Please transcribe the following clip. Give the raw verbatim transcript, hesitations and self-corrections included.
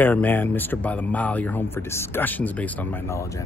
Man, Mister By the Mile, your home for discussions based on my knowledge and